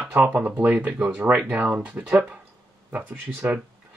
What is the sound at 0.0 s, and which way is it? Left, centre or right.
Speech, right.